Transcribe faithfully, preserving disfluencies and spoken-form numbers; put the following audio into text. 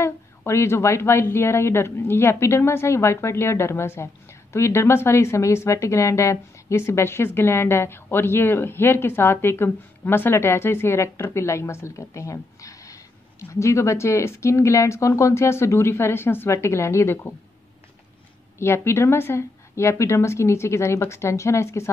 और ये जो white white layer है, ये डर ये एपिडर्मस है, ये white white layer dermis है। तो ये डर्मस वाले हिस्से में ये स्वेट ग्लैंड है, ये सेबेशियस ग्लैंड है और ये हेयर के साथ एक मसल अटैच है, इसे एरेक्टर पिलाई मसल कहते हैं। जी तो बच्चे, स्किन ग्लैंड्स कौन कौन से हैं? सुडोरिफेरस या स्वेट ग्लैंड। ये देखो, ये एपिडर्मस है, ये एपिडर्मस के नीचे की जानिब एक्सटेंशन है, इसके साथ।